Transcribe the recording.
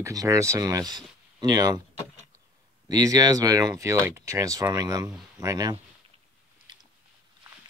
Comparison with, you know, these guys, but I don't feel like transforming them right now.